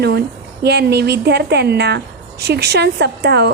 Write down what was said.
यांनी विद्यार्थ्यांना शिक्षण सप्ताह.